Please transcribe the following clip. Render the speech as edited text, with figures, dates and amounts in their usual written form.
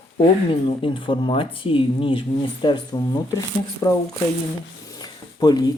Обміну інформацією між Міністерством внутрішніх справ України, поліцією.